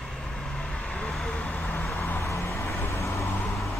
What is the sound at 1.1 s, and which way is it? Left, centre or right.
Vehicle, centre.